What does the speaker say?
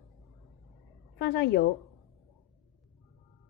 放上油。